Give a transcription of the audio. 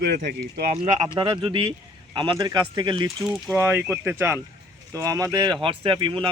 করে থাকি। তো আপনারা যদি আমাদের কাছ থেকে লিচু ক্রয় করতে চান, তো আমাদের হোয়াটসঅ্যাপ ইমো।